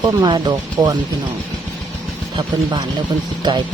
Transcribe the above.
ความว่าดอกอ่อนพี่น้อง ถ้าเพิ่นบานแล้วเพิ่นสิกลาย